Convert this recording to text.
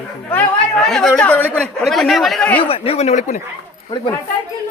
ಒಳಕ್ ಬನ್ನಿ, ಒಳಕ್ ಬನ್ನಿ, ಒಳಕ್ ಬನ್ನಿ. ನೀವು ಬನ್ನಿ, ಒಳಕ್ ಬನ್ನಿ, ಒಳಕ್ ಬನ್ನಿ.